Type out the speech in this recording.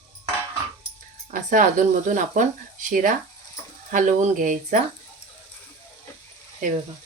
असा अधूनमधून आपण शिरा हलवून घ्यायचा. हे बघा.